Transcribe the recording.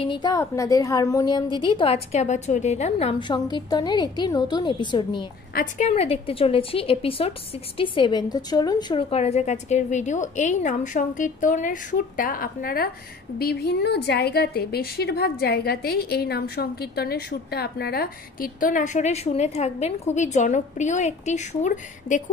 বিনীতা, আপনাদের হারমোনিয়াম দিদি। তো আজকে আবার চলে এলাম নাম সংকীর্তনের একটি নতুন এপিসোড নিয়ে। আজকে আমরা দেখতে চলেছি এপিসোড 67। তো চলুন শুরু করা যাক আজকের ভিডিও। এই নাম সংকীর্তনের সুরটা আপনারা বিভিন্ন জায়গাতে, বেশিরভাগ জায়গাতেই এই নাম সংকীর্তনের সুরটা আপনারা কীর্তন আসরে শুনে থাকবেন। খুবই জনপ্রিয় একটি সুর। দেখুন।